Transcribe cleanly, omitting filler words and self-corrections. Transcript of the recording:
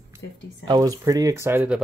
50 cents. I was pretty excited about.